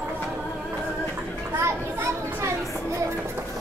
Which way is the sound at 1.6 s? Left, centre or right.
Right.